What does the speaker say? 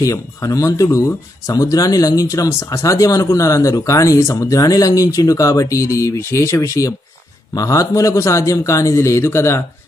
హనుమంతుడు సముద్రాన్ని లంఘించడం అసాధ్యం అనుకున్నారు అందరూ, కానీ సముద్రాన్ని లంఘించిండు కాబట్టి ఇది విశేష విషయం. మహాత్ములకు సాధ్యం కానిది లేదు కదా.